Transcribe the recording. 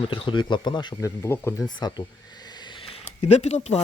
Ходові клапана, щоб не було конденсату. Іде пінопласт.